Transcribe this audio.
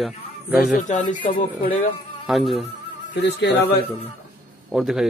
240 का बॉक्स पड़ेगा। हाँ जी। फिर इसके अलावा और दिखाइए।